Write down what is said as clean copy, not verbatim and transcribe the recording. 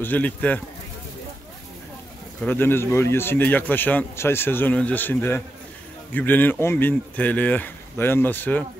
Özellikle Karadeniz bölgesinde yaklaşan çay sezonu öncesinde gübrenin 10.000 TL'ye dayanması.